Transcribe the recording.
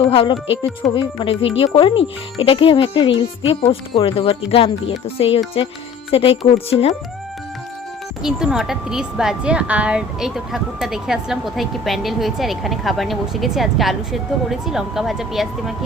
তো ভাবলাম একটু ছবি মানে ভিডিও করে নিই, এটাকে আমি একটা রিলস দিয়ে পোস্ট করে দেবো আর কি, গান দিয়ে। তো সেই হচ্ছে সেটাই করছিলাম। কিন্তু 9:30 বাজে, আর এই তো ঠাকুরটা দেখে আসলাম কোথায় কি প্যান্ডেল হয়েছে। আর এখানে খাবার নিয়ে বসে গেছি। আজকে আলু সেদ্ধ করেছি, লঙ্কা ভাজা পেঁয়াজ দিয়ে মাখিয়ে।